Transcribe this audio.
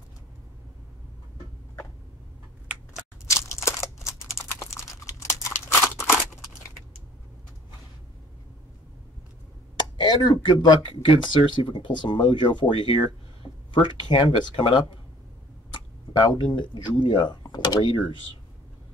Andrew, good luck, good sir. See if we can pull some mojo for you here. First canvas coming up. Bowden Jr. for the Raiders.